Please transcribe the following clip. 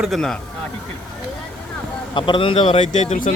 കൊടുക്കുന്ന അപ്പുറത്ത് variety items.